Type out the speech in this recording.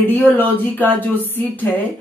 Radiology का जो seat है।